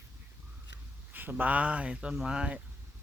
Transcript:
สบายต้นไม้